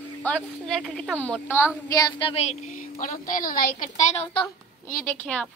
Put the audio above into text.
और उसने कितना मोटा हो गया उसका पेट। और दोस्तों ये लड़ाई करता है दोस्तों, ये देखें आप।